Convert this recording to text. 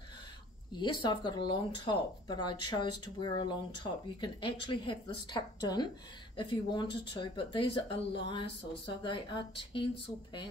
Yes, I've got a long top, but I chose to wear a long top. You can actually have this tucked in if you wanted to, but these are lyocell, so they are tencel pants.